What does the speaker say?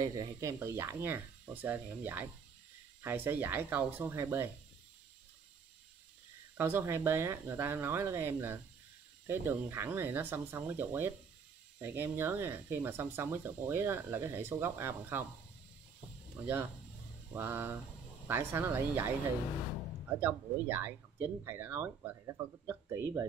Thì các em tự giải nha, câu C thì em giải. Thầy sẽ giải câu số 2B. Câu số 2B á, người ta nói là các em là cái đường thẳng này nó song song với trục OX. Thì các em nhớ nha, khi mà song song với trục OX á, là cái hệ số góc A bằng 0. Được chưa? Và tại sao nó lại như vậy thì ở trong buổi dạy học chính thầy đã nói và thầy đã phân tích rất kỹ về.